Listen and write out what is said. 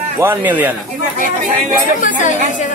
1 million. Bahasa Indonesia.